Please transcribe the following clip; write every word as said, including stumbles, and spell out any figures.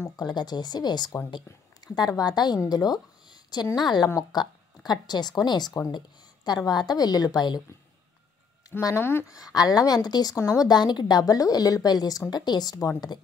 ముక్కలుగా చేసి వేసుకోండి. తర్వాత ఇందులో చిన్న అల్లం ముక్క కట్ చేసుకొని వేసుకోండి. తర్వాత వెల్లుల్లిపాయలు, మనం అల్లం ఎంత తీసుకున్నామో దానికి డబల్ వెల్లుల్లిపాయలు తీసుకుంటే టేస్ట్ బాగుంటుంది.